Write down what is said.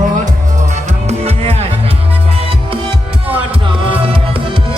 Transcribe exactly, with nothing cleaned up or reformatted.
บอกคำเมียจากใจ อ้อนน้องอย่าซื้อ